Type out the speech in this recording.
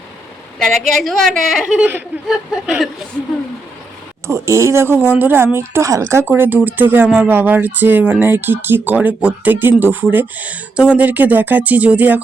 তারা কি আসবো না? তো এই দেখো বন্ধুরা, আমি একটু হালকা করে দূর থেকে আমার বাবার যে মানে কি কি করে প্রত্যেক দিন দুপুরে তোমাদেরকে দেখাচ্ছি। যদি এখন।